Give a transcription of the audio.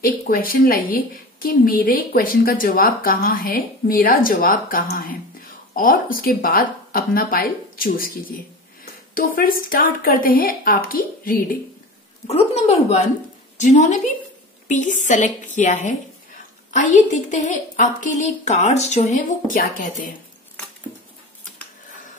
एक क्वेश्चन लाइए कि मेरे क्वेश्चन का जवाब कहाँ है, मेरा जवाब कहाँ है, और उसके बाद अपना पाइल चूज कीजिए। तो फिर स्टार्ट करते हैं आपकी reading. Group number 1, जिन्होंने भी पीस सेलेक्ट किया है, आइए देखते हैं आपके लिए कार्ड्स जो है वो क्या कहते हैं।